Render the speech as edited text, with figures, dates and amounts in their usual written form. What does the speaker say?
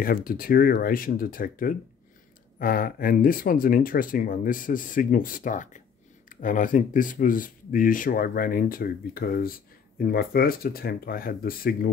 We have deterioration detected. And this one's an interesting one. This is signal stuck. And I think this was the issue I ran into because in my first attempt, I had the signal.